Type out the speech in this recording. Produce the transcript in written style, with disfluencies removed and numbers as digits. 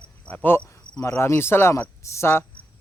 Okay po, maraming salamat sa